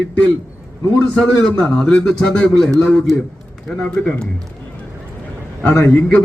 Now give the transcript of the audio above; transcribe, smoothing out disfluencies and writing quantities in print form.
வீட்டில் 100% தான், அதுல எந்த சந்தேகம் இல்லை, எல்லா வீட்லயும். ஏன்னா அப்படித்தானுங்க. ஆனா இங்க.